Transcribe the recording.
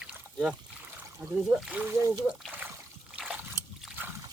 Ya. Aduh, coba, iya, coba.